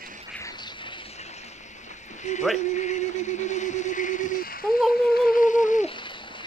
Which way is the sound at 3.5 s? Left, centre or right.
Left.